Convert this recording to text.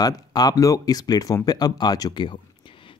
बाद आप लोग इस प्लेटफॉर्म पे अब आ चुके हो।